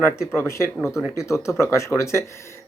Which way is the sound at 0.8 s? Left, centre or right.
Centre.